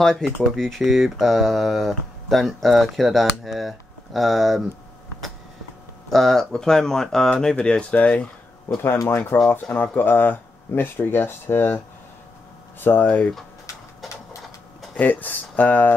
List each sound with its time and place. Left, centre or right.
0.0 s speech: centre
0.8 s speech: centre
6.0 s speech: centre; by 8.3 s left
8.7 s speech: left
12.8 s speech: left
15.0 s speech: left